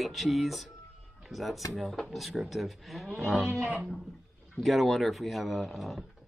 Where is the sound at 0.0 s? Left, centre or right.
Centre.